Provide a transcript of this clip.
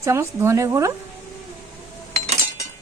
চামচ ধনে গুঁড়ো।